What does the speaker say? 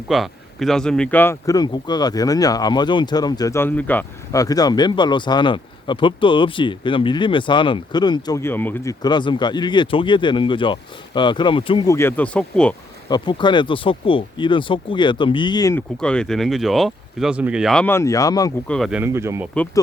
국가, 그지 않습니까? 그런 국가가 되느냐? 아마존처럼 저지 않습니까? 그냥 맨발로 사는, 법도 없이 그냥 밀림에 사는 그런 쪽이 뭐 그지 그렇습니까? 일개 족이 되는 거죠. 그러면 중국의 어떤 속국, 북한의 또 속국, 이런 속국의 어떤 미개인 국가가 되는 거죠. 그렇지 않습니까? 야만 국가가 되는 거죠. 뭐 법도.